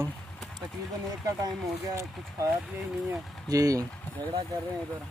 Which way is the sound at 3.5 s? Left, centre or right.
Right.